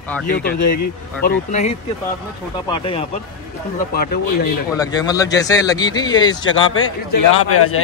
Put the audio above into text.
ये उतर जाएगी। और उतना ही इसके साथ में छोटा पार्ट है यहाँ पर, इतना बड़ा पार्ट है वो यहीं वो लग जाएगा। मतलब जैसे लगी थी ये इस जगह पे, यहाँ पे आ जाएगी।